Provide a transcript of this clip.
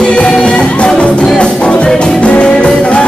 Los tiempos de libertad.